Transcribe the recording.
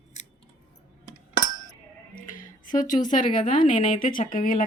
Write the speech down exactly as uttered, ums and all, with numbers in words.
So చూసారు కదా, నేనైతే చక్కగా ఇలా.